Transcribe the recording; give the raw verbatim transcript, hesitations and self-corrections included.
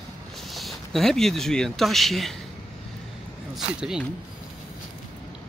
Dan heb je dus weer een tasje. En wat zit erin?